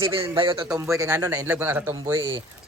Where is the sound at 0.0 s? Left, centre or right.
Centre.